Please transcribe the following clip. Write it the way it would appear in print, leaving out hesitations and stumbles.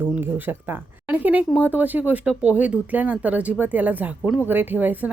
धुवून घेऊ शकता. आणखीन एक महत्त्वाची गोष्ट, पोहे धुतल्यानंतर अजिबात याला झाकून वगैरे ठेवायचं.